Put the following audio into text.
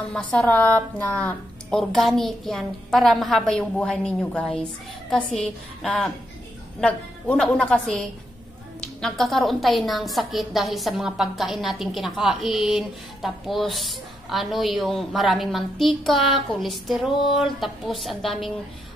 Masarap na organic yan para mahaba yung buhay ninyo, guys. Kasi una-una kasi nagkakaroon tayo ng sakit dahil sa mga pagkain natin kinakain, tapos ano yung maraming mantika, kolesterol, tapos ang daming